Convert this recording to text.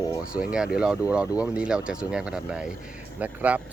สวยงามเดี๋ยวเราดูว่าวันนี้เราจะสวยงามขนาดไหนนะครับ